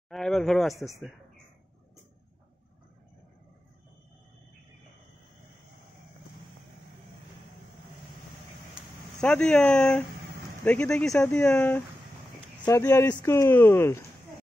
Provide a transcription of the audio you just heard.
হ্যাঁ, এবার ঘোরো আস্তে আস্তে। সাদিয়া, দেখি দেখি সাদিয়া, সাদিয়ার স্কুল।